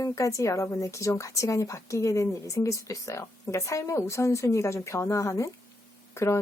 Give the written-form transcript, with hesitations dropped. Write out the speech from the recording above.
지금까지 여러분의 기존 가치관이 바뀌게 되는 일이 생길 수도 있어요. 그러니까 삶의 우선순위가 좀 변화하는 그런.